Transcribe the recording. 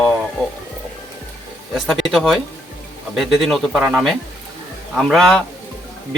স্থাপিত হয় ভেদভেদী নতুনপাড়া নামে। আমরা।